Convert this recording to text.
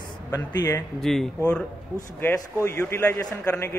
बनती है जी। और उस गैस को यूटिलाइजेशन करने के।